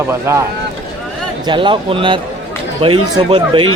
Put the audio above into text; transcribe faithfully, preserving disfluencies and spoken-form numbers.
बाजार, ज्याला कोणा बैलसोबत बैल.